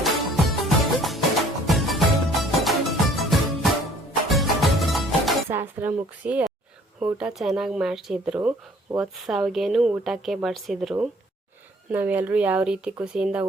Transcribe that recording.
ಶಾಸ್ತ್ರ ಮುಗಿಸಿ ಊಟ ಚೆನ್ನಾಗಿ ಮಾಡಿಸಿದ್ರು. ಒತ್ಸಾವ್ಗೇನು ಊಟಕ್ಕೆ ಬಡಿಸಿದ್ರು. ನಾವೆಲ್ಲರೂ ಯಾವ ರೀತಿ ಖುಷಿಯಿಂದ.